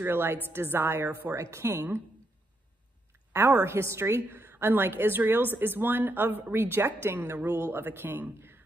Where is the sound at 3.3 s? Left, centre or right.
Right.